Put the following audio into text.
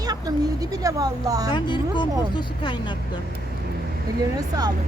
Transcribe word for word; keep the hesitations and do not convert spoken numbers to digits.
Yaptım, yedi bile vallahi. Ben de erik Olur mu? kompostosu kaynattım. Ellerine sağlık.